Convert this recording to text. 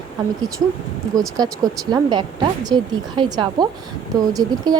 আমি কিছু গোছগাছ করছিলাম ব্যাগটা, যে দীঘায় যাব। তো যেদিনকে।